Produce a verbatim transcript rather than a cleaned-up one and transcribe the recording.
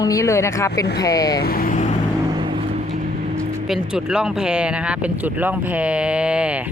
รงนี้เลยนะคะ เป็นแพ เป็นจุดล่องแพนะคะ เป็นจุดล่องแพ